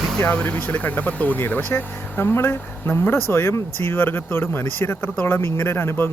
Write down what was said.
എനിക്ക് ആ ഒരു വിഷ്വൽ കണ്ടപ്പോൾ തോന്നിയത്. പക്ഷേ നമ്മൾ നമ്മുടെ സ്വയം ജീവിവർഗത്തോട് മനുഷ്യരെത്രത്തോളം ഇങ്ങനെ ഒരു അനുഭവം.